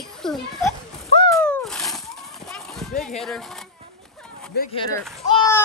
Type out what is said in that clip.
Big hitter. Big hitter.